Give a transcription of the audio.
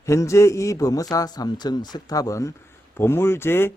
현재 이 범어사 3층 석탑은 보물 제